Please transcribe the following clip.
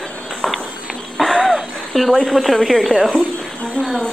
There's a light switch over here too. I know.